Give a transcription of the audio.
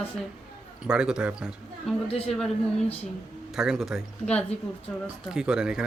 আছে। বাড়ি কোথায় আপনার? আমার দেশের বাড়ি ময়মনসিংহ। থাকেন কোথায়? গাজীপুর চৌরাস্তা। কি করেন এখানে?